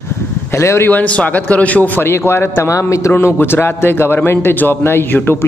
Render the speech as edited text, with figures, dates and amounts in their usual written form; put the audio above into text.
Hello everyone, સ્વાગત કરું છું ફરી એકવાર તમામ મિત્રોનું ગુજરાત ગવર્મેન્ટ જોબના યુટ્યુબ.